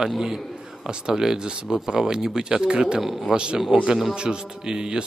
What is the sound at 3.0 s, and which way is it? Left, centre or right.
Speech, centre.